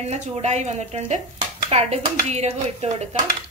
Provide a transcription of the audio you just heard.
എണ്ണ ചൂടായി വന്നിട്ടുണ്ട്. കടുകും ജീരകവും ഇട്ട് കൊടുക്കാം.